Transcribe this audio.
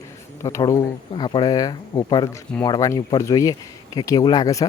તો થોડું આપણે ઉપર મોડવાની ઉપર જોઈએ કે કેવું લાગે છે.